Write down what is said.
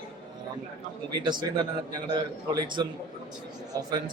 Movie ഇൻഡസ്ട്രിയിൽ തന്നെ ഞങ്ങളുടെ കൊളീഗ്സും ഫ്രണ്ട്സ്.